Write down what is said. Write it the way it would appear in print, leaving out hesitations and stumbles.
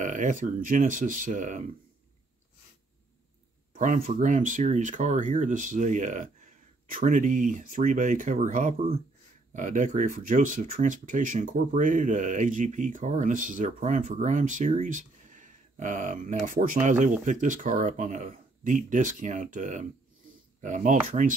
Athearn Genesis Prime for Grime series car here. This is a Trinity 3-bay covered hopper decorated for Joseph Transportation Incorporated, AGP car, and this is their Prime for Grime series. Now, fortunately, I was able to pick this car up on a deep discount. Mall train